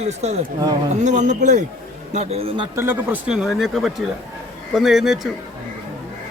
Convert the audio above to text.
ഉസ്താദ് അന്ന് വന്നപ്പോഴേ നട്ടെല്ലൊക്കെ പ്രശ്നമായിരുന്നു, എഴുന്നേക്കാൻ പറ്റിയില്ല. ഇപ്പൊ ഒന്ന് എഴുന്നേറ്റു.